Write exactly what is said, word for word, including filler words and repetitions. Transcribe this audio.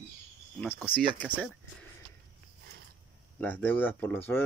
Unas cosillas que hacer. Las deudas por los suelos.